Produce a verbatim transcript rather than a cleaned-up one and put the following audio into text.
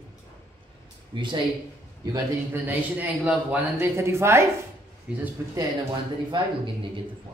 You say you got an inclination angle of one hundred thirty-five. You just put tan of one thirty-five, you'll get negative one.